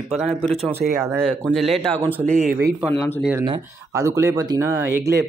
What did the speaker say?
இப்போ தானே பிரித்தோம், சரி அதை கொஞ்சம் லேட் ஆகும்னு சொல்லி வெயிட் பண்ணலாம்னு சொல்லியிருந்தேன். அதுக்குள்ளேயே பார்த்தீங்கன்னா எக்லே.